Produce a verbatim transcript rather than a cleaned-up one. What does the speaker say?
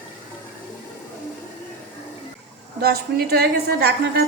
দশ মিনিট হয়ে গেছে, ঢাকনাটা।